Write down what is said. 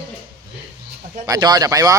ปลาจอจะไปบ่